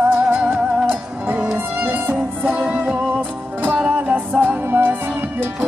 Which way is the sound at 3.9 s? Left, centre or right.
Right.